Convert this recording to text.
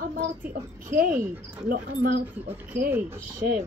אמרתי אוקיי, לא אמרתי אוקיי, שב.